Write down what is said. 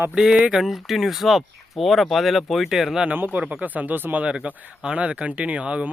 அப்படியே கண்டினியூஸாக போகிற பாதையில் போயிட்டே இருந்தால் நமக்கு ஒரு பக்கம் சந்தோஷமாக தான் இருக்கும். ஆனால் அது கண்டினியூ ஆகுமா?